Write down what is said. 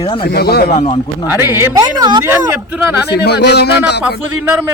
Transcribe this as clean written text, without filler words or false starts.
అనుకుంటున్నా. అరే ఏం నేను ఉంది అని చెప్తున్నా, నేను ఏమన్నా చెప్తున్నా? పఫ్ తిన్నారు.